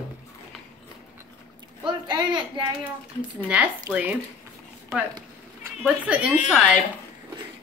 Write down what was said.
What's in it, Daniel? It's Nestle. But what's the inside?